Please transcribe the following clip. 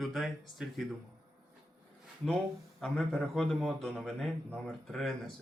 Людей, стільки й думок. Ну, а ми переходимо до новини номер 13.